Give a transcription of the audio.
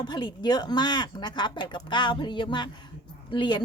ผลิตเยอะมากนะคะ8กับ9ผลิตเยอะมาก เหรียญ